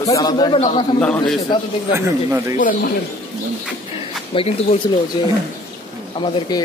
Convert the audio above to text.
ভাই কিছু বলবেন আপনার ফ্যামিলির উদ্দেশ্যে? তা তো দেখবেন আপনাকে। বলেন বলেন। ভাই কিন্তু বলছিল যে আমাদেরকে।